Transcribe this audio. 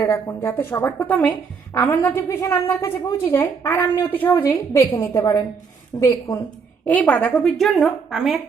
রাখুন, যাতে সবার প্রথমে আমার নোটিফিকেশান আপনার কাছে পৌঁছে যায় আর আপনি অতি সহজেই দেখে নিতে পারেন। দেখুন, এই বাঁধাকপির জন্য আমি এক